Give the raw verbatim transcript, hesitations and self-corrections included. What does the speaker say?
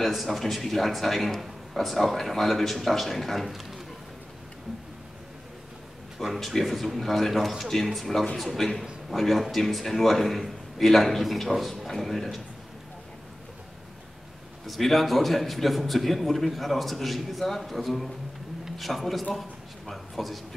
Alles auf dem Spiegel anzeigen, was auch ein normaler Bildschirm darstellen kann. Und wir versuchen gerade noch, den zum Laufen zu bringen, weil wir hatten den bisher nur im W L A N im Jugendhaus angemeldet. Das W L A N sollte ja eigentlich wieder funktionieren, wurde mir gerade aus der Regie gesagt. Also schaffen wir das noch? Ich mal vorsichtig.